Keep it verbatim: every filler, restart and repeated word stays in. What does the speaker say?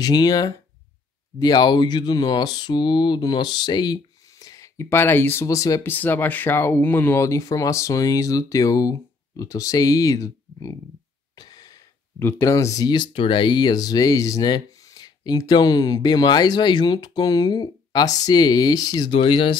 De áudio do nosso, do nosso C I. E para isso você vai precisar baixar o manual de informações do teu, do teu C I, do, do transistor aí, às vezes, né? Então, B mais vai junto com o A C. Esses dois nós